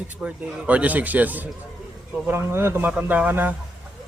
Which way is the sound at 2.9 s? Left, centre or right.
Centre.